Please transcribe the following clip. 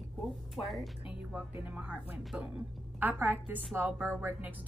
Equal work. And you walked in and my heart went boom. I practiced law, bird work next.